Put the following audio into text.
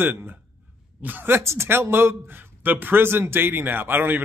Let's download the prison dating app. I don't even